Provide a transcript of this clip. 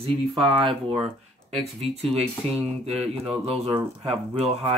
ZV5 or XV218, you know, those are have real high